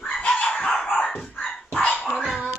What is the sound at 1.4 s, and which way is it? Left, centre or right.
Music, centre.